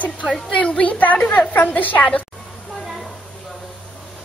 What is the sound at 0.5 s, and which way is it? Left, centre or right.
A woman's voice, left.